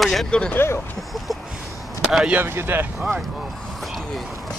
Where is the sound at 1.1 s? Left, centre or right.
Centre.